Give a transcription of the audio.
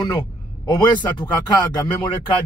Obwesatu 6 memory card.